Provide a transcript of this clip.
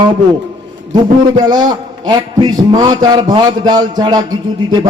খাওয়াবো। দুপুর বেলা এক পিস মাছ আর ভাত ডাল ছাড়া কিছু দিতে।